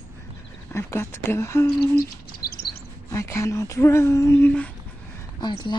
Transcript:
I've got to go home. I cannot roam. I'd